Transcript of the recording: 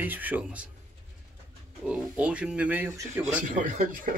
Hiçbir şey olmaz. O şimdi memeye yapışık ya, bırakmıyor.